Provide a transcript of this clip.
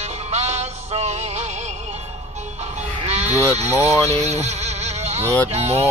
Good morning. Good morning.